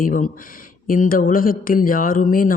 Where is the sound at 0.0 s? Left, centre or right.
Left.